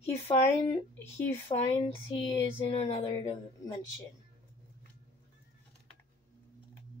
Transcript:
He finds he is in another dimension.